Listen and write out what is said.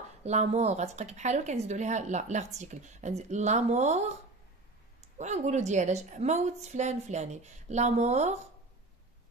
La mort غتبقى بحال كنزيدو عليها l'article la mort، وغنقولوا ديالاش؟ موت فلان فلاني، la mort.